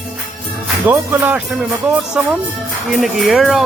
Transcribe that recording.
கோகுலாஷ்டமி மகோத்சவம் இன்னைக்கு 7வது.